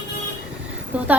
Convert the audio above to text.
তো।